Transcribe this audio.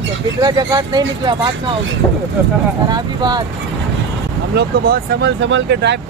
तो फितरा जकात नहीं निकला, बात ना होगी खराबी बात। हम लोग तो बहुत संभल संभल के ड्राइव।